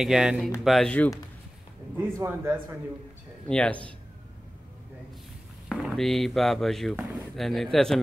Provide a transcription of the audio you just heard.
Again, Bajoop. And this one, that's when you change. Yes. Okay. Be Baba Joop. And it doesn't